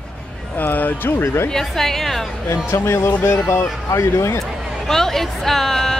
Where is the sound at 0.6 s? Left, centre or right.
Left.